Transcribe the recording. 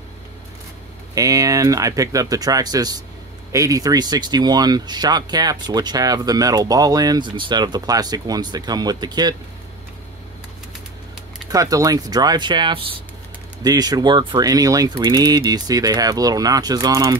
And I picked up the Traxxas 8361 shock caps, which have the metal ball ends instead of the plastic ones that come with the kit. Cut the length drive shafts. These should work for any length we need. You see they have little notches on them.